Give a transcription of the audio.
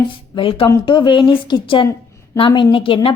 Welcome to Veni's kitchen. நாம் இன்றைக்கி என்ன